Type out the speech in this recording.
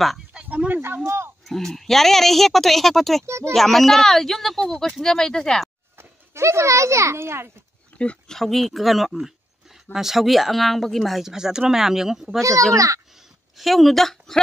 ꯌꯥꯔꯦ, ꯌꯥꯔꯦ, ꯍꯦꯛꯄ ꯇꯣꯛꯑꯦ, ꯍꯦꯛꯄ ꯇꯣꯛꯑꯦ꯫ ꯌꯥꯝꯃꯟꯈ꯭ꯔꯦ꯫ ꯌꯨꯝꯗ ꯄꯨꯈꯣꯀꯣ ꯁꯤꯡꯖꯃꯩꯗꯁꯦ꯫ ꯁꯧꯒꯤ ꯀꯩꯅꯣ, ꯁꯧꯒꯤ ꯑꯉꯥꯡꯕꯒꯤ ꯃꯍꯩꯁꯦ ꯐꯖꯗ꯭ꯔꯣ ꯃꯌꯥꯝ? ꯌꯦꯡꯉꯨ, ꯈꯨꯐꯖꯁꯦ ꯌꯦꯡꯉꯨ꯫ ꯍꯦꯛꯎꯅꯨꯗ ꯈꯔ꯫